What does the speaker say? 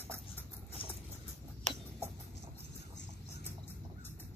(no speech)